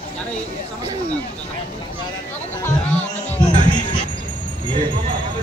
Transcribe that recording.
Nyari. Nggih.